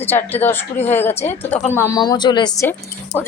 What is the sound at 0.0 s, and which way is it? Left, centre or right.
Speech, centre.